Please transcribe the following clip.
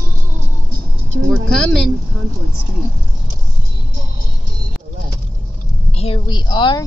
We're coming. Concord Street. Here we are.